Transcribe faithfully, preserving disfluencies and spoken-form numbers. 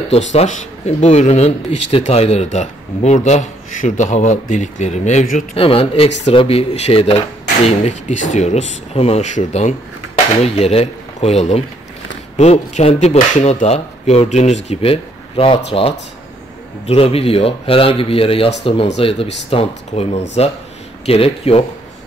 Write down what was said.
Dostlar, bu ürünün iç detayları da burada. Şurada hava delikleri mevcut. Hemen ekstra bir şeyde değinmek istiyoruz. Hemen şuradan bunu yere koyalım. Bu kendi başına da gördüğünüz gibi rahat rahat durabiliyor. Herhangi bir yere yaslamanıza ya da bir stand koymanıza gerek yok.